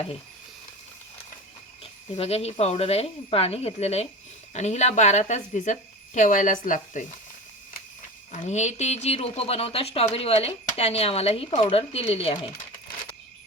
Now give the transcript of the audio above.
आहे. हे बघा, ही पावडर आहे, पाणी घेतलेलं आहे आणि हिला 12 तास भिजत ठेवायलाच लागतोय. आणि हे ते जी रोपं बनवतात स्ट्रॉबेरीवाले, त्यांनी आम्हाला ही पावडर दिलेली आहे.